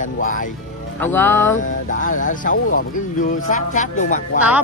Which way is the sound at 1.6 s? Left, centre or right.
Left.